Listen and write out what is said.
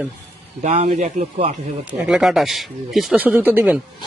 দাম এটা 1,28,000 টাকা। 1,28,000। কিছুটা সুযোগ তো দিবেন?